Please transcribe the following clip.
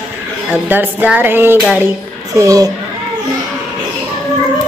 अब दर्श जा रहे हैं गाड़ी से।